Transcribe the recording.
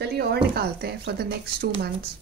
चलिए और निकालते हैं for the next 2 months.